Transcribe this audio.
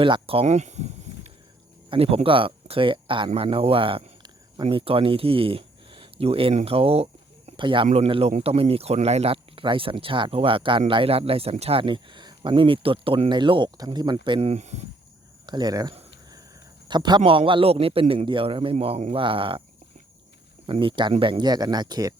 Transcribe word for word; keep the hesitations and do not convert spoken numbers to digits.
หลักของ อันนี้ผมก็เคยอ่านมานะว่า มันมีกรณีที่ ยู เอ็น เขาพยายามรณรงค์ต้องไม่มีคนไร้รัฐไร้สัญชาติ เพราะว่าการไร้รัฐไร้สัญชาตินี่มันไม่มีตัวตนในโลกทั้งที่มันเป็น เขาเรียกอะไรนะ ถ้าพระมองว่าโลกนี้เป็นหนึ่งเดียวนะไม่มองว่า มันมีการแบ่งแยกอาณาเขต